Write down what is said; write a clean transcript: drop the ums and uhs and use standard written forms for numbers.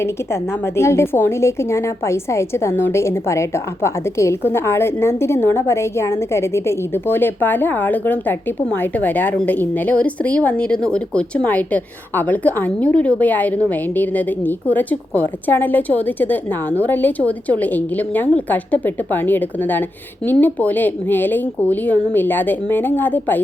എനിക്ക് തന്നാൽ മതി, നിങ്ങളുടെ ഫോണിലേക്ക് ഞാൻ ആ പൈസ അയച്ചു തന്നോണ്ട് എന്ന് പറയട്ടോ. അപ്പോൾ അത് കേൾക്കുന്ന ആള് നന്ദിനി നുണ പറയുകയാണെന്ന് കരുതിയിട്ട് ഇതുപോലെ പല ആളുകളും തട്ടിപ്പുമായിട്ട് വരാറുണ്ട്. ഇന്നലെ ഒരു സ്ത്രീ വന്നിരുന്നു ഒരു കൊച്ചുമായിട്ട്. അവൾക്ക് 500 രൂപയായിരുന്നു വേണ്ടിയിരുന്നത്. നീ കുറച്ചാണല്ലോ ചോദിച്ചത്, 400അല്ലേ ചോദിച്ചുള്ളൂ. എങ്കിലും ഞങ്ങൾ കഷ്ടപ്പെട്ട് പണിയെടുക്കുന്നതാണ്. നിന്നെ പോലെ മേലയും കൂലിയൊന്നുമില്ലാതെ മെനങ്ങാതെ പൈസ.